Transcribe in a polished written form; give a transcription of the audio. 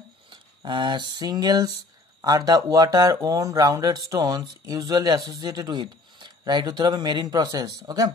Shingles are the water worn rounded stones usually associated with. Right উত্তর হবে marine process. ওকে।